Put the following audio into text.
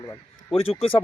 ഒരു ചുക്ക്.